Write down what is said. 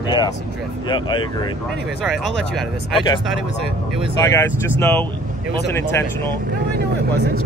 Yeah. And drift. Yep, I agree. Anyways, all right, I'll let you out of this. I just thought it was a Bye, guys. Just know it wasn't intentional. No, I know it wasn't.